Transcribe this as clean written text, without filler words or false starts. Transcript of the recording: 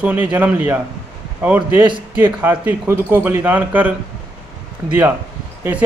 ने जन्म लिया और देश के खातिर खुद को बलिदान कर दिया। ऐसे।